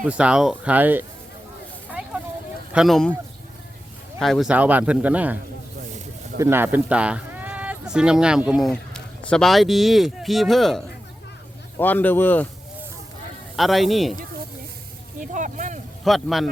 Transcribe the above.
ผู้สาวขาย ขนม ขายผู้สาวบ้านเพิ่นก็น่า เป็นหน้าเป็นตา สีงามๆกว่าหมู่สบายดี people on the world อะไรนี่ มีทอดมัน ทอดมัน.